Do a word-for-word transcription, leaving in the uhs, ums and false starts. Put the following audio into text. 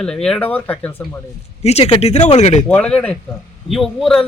ಎರಡು ಅವರ್ ಆ ಕೆಲಸ ಮಾಡಿದ್ವಿ. ಈಚೆ ಕಟ್ಟಿದ್ರೆ ಒಳಗಡೆ ಇತ್ತು? ಒಳಗಡೆ ಇತ್ತು. ಇವಾಗ ಊರಲ್ಲಿ.